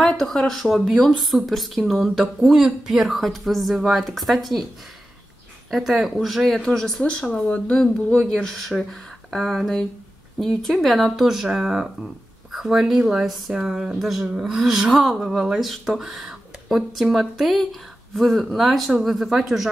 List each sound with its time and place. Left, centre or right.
0.0 s speech: centre
5.7 s a man's voice: centre
8.2 s speech: centre